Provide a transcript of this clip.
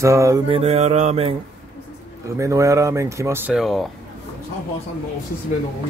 さあ、梅の屋ラーメン、梅の屋ラーメン来ましたよ。サーファーさんのおすすめのお